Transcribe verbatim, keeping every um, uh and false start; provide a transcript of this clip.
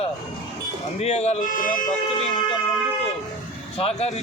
అందియగలుగుతున్నాం. భక్తులు ఇంకా ముందుకు సహకరి.